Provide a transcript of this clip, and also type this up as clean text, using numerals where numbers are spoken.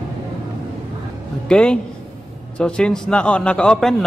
Okay. So since na naka-open.